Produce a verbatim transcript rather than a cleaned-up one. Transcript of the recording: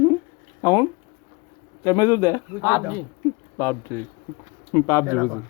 কেমন কেমন দে? PUBG. PUBG PUBG বুঝি।